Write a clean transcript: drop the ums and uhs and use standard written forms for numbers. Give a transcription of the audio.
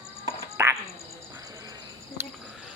ตัก